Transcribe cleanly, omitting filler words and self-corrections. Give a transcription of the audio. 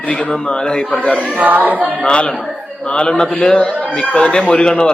ഇരിക്കുന്നത് നാല് hyper charging, നാലെണ്ണത്തില് മിക്കതിന്റെയും ഒരു കണ്ണ്.